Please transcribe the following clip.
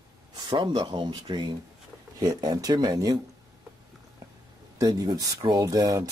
From the home screen, hit enter menu. Then you would scroll down.